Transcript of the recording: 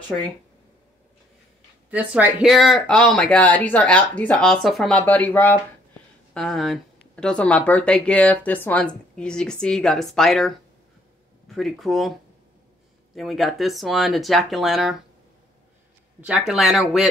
Tree. This right here, oh my God, these are also from my buddy Rob. Those are my birthday gift. This one's, as you can see, you got a spider. Pretty cool. Then we got this one, the jack-o'-lantern. Jack-o'-lantern.